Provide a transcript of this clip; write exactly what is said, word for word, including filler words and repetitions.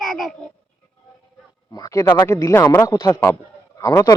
দাদাকে। মাকে দাদাকে দিলে আমরা কোথায় পাবো? আমরা তো।